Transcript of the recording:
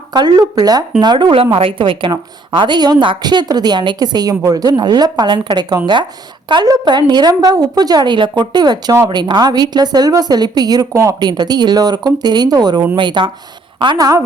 கல்லுப்புல நடுவில் மறைத்து வைக்கணும். அதையும் இந்த அக்ஷய திருதி அன்னைக்கு செய்யும் பொழுது நல்ல பலன் கிடைக்குங்க. கல்லுப்பை நிரம்ப உப்பு ஜாடியில் கொட்டி வச்சோம் அப்படின்னா வீட்டில் செல்வ செழிப்பு இருக்கும் அப்படின்றது எல்லோருக்கும் தெரிந்த ஒரு உண்மைதான். ஆனால்